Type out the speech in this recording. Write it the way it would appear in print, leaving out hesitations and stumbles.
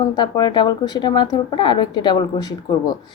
তারপরে ডাবল ক্রোশেটের মাথার উপরে আরও একটি ডাবল ক্রোশেট করব।